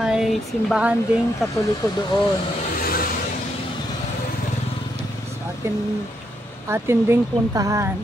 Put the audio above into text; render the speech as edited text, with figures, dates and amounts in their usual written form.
May simbahan ding Katoliko doon. So atin ding puntahan.